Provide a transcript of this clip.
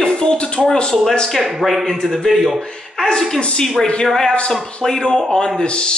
A full tutorial, so let's get right into the video. As you can see right here, I have some Playdoh on this